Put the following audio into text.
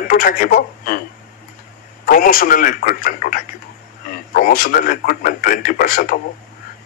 থাকিব, প্ৰমোচনেল ৰিক্ৰুইটমেণ্টো থাকিব। Promotional recruitment 20% হ'ব।